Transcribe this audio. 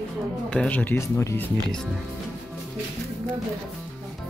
Теж різно, різні, різні.